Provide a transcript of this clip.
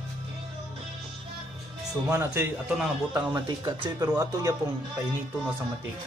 So man, Choy, ato na butang ang mantika, Choy, pero ato gyapong painito no sa mantika.